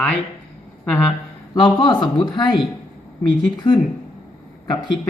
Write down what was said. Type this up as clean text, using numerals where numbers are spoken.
าย นะฮะเราก็สมมุติให้ มีทิศขึ้น กับทิศ